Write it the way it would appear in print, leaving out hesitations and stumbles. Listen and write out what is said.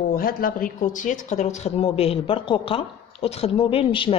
وهاد l'abricotier تقدروا تخدموا به البرقوقه وتخدموا به المشماش.